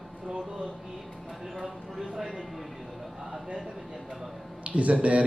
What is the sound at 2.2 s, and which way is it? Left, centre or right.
Speech, right.